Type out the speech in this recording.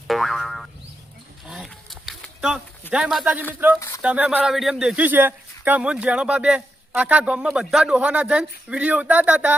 તો જય માતાજી મિત્રો, તમે મારા વિડીયો દેખ્યું છે કે હું જેણો બે આખા ગામમાં બધા ડોહાના જઈને વિડીયો ઉતારતા હતા.